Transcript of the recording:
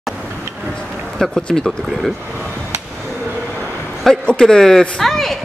じゃあこっち見とってくれる？はい、OK です。はい。